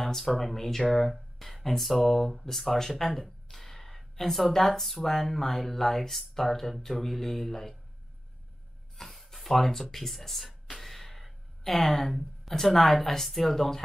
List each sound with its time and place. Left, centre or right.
0.0 s a sound: centre
0.4 s speech: centre
8.9 s speech: centre
10.7 s gasp: centre
11.7 s speech: centre